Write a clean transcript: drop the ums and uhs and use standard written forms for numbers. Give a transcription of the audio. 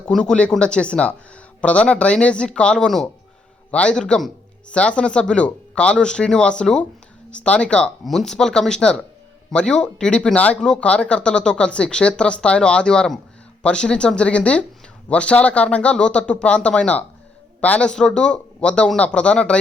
కునుకు లేకుండా చేసిన ప్రధాన డ్రైనేజీ కాలువను రాయదుర్గం శాసనసభ్యులు కాలవ శ్రీనివాసులు, స్థానిక మున్సిపల్ కమిషనర్ మరియు టీడీపీ నాయకులు, కార్యకర్తలతో కలిసి క్షేత్రస్థాయిలో ఆదివారం పరిశీలించడం జరిగింది. వర్షాల కారణంగా లోతట్టు ప్రాంతమైన ప్యాలెస్ రోడ్డు వద్ద ఉన్న ప్రధాన.